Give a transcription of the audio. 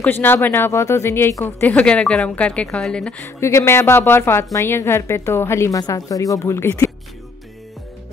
कुछ ना बना हुआ तो यही कोफ्ते वगैरह गर्म करके खा लेना, क्योंकि मैं, बाबा और फातिमा ही हैं घर पे, तो हलीमा साथ, सॉरी वो भूल गई थी।